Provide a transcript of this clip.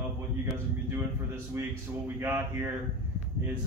Of what you guys are gonna be doing for this week. So what we got here is